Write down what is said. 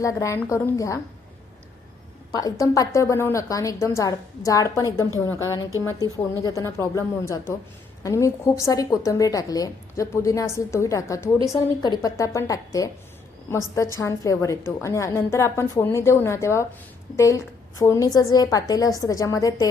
Grind करून घ्या. एकदम पातळ बनवू नका आणि एकदम जाड जाड पण एकदम ठेवू नका, कारण की मग ती फोडणी देताना प्रॉब्लेम होऊन जातो. आणि मी खूप सारी कोथिंबीर टाकली आहे, जर पुदिना असेल तोही टाका. थोडीसं मी कढीपत्ता पण टाकते, मस्त छान फ्लेवर येतो. आणि नंतर आपण फोडणी देऊ ना, तेव्हा तेल फोडणीचं जे पातेलं असतं त्याच्यामध्ये तेल.